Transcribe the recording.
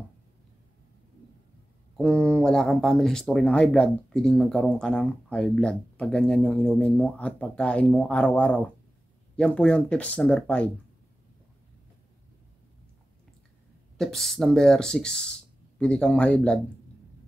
Kung wala kang family history ng high blood, pwedeng magkaroon ka ng high blood pag ganyan yung inumin mo at pagkain mo araw-araw. Yan po yung tips number 5. Tips number 6, pwede kang ma-high blood.